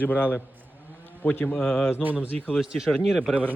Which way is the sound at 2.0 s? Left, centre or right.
Right.